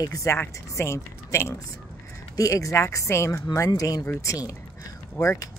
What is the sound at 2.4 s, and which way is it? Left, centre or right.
Speech, left.